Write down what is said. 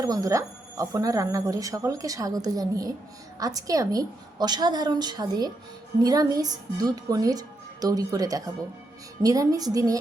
বন্ধুরা, অপর্ণার রান্নাঘরে সকলকে স্বাগত জানিয়ে আজকে আমি অসাধারণ স্বাদে নিরামিষ দুধ পনির তৈরি করে দেখাবো। নিরামিষ দিনে।